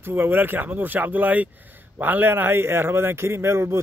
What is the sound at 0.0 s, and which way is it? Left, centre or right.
Speech, right.